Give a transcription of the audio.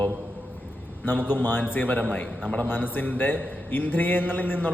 നമുക്ക് മാനസികപരമായി നമ്മുടെ മനസ്സിന്റെ ഇന്ദ്രിയങ്ങളിൽ നിന്നുള്ള